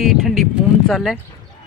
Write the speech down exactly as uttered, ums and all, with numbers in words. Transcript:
ठंडी पून चले।